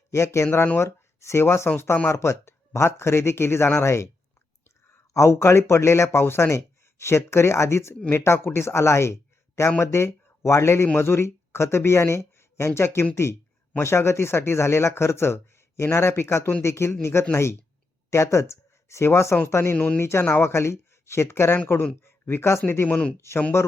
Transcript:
या केंद्रांवर सेवा संस्थांमार्फत भात खरेदी केली जाणार आहे. अवकाळी पडलेल्या पावसाने शेतकरी आधीच मेटाकुटीस आला आहे. त्यामध्ये वाढलेली मजुरी, खतबियाणे यांच्या किमती, मशागतीसाठी झालेला खर्च येणाऱ्या पिकातून देखील निघत नाही. त्यातच सेवा संस्थांनी नोंदणीच्या नावाखाली शेतकऱ्यांकडून विकास निधी म्हणून 100.